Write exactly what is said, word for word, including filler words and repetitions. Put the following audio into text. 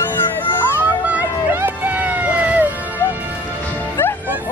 Oh my goodness! This is